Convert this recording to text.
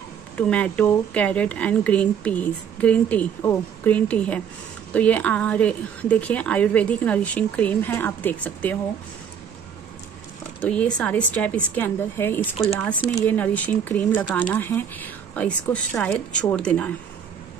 Tomato, carrot and green peas, green tea, oh green tea है। तो ये देखिए आयुर्वेदिक नरिशिंग क्रीम है, आप देख सकते हो। तो ये सारे स्टेप इसके अंदर है। इसको लास्ट में ये नरिशिंग क्रीम लगाना है और इसको शायद छोड़ देना है।